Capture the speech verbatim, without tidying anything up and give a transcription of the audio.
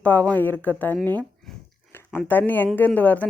பாவும் இருக்குது தண்ணி. அந்த தண்ணி எங்கேருந்து வருதுன்னு.